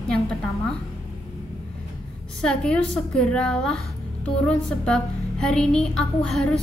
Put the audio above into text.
Yang pertama, Zakheus, segeralah turun sebab hari ini aku harus